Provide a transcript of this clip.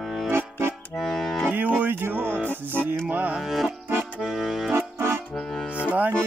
И уйдет зима, станет.